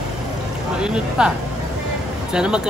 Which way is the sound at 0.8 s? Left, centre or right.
Centre.